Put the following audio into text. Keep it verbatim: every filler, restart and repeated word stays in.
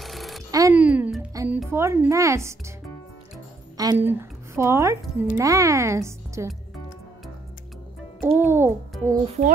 N, N for nest. N for nest. O, O for